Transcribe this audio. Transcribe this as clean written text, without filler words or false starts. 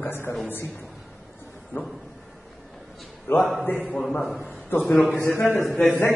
Cascaroncito, ¿no? Lo ha deformado. Entonces, de lo que se trata es de